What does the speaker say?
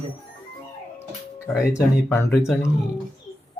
काळे चणे, पांढरे चणे.